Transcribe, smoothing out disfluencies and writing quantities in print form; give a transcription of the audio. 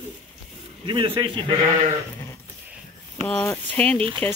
Give me the safety thing. Well, it's handy because